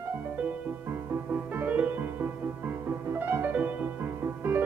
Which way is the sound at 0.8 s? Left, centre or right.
Right.